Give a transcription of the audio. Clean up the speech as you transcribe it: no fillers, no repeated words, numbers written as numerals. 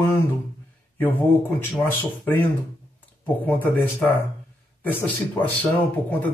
Quando eu vou continuar sofrendo por conta desta situação, por conta